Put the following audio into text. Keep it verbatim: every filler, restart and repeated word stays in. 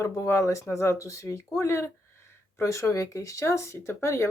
Фарбувалась назад у свій колір, пройшов якийсь час, і тепер я